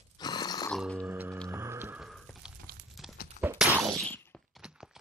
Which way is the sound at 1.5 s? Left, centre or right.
Centre.